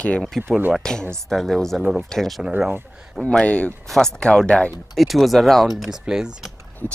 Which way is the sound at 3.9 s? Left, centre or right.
Centre.